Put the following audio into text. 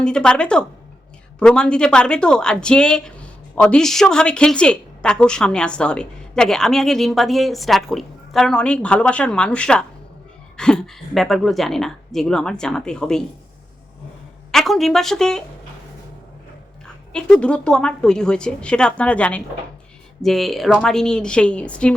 দিতে পারবে তো? প্রমাণ দিতে পারবে তো? আর যে অদৃশ্যভাবে খেলছে তাকেও সামনে আসতে হবে। যাকে আমি আগে রিম্পা দিয়ে স্টার্ট করি, কারণ অনেক ভালোবাসার মানুষরা ব্যাপারগুলো জানে না, যেগুলো আমার জানাতে হবেই। এখন রিম্পার সাথে একটু দূরত্ব আমার তৈরি হয়েছে, সেটা আপনারা জানেন যে রমারিনীর সেই স্ট্রিম।